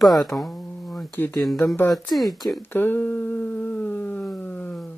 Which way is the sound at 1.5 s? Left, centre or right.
Left.